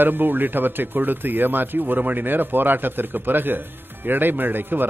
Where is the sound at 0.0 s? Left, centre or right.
Right.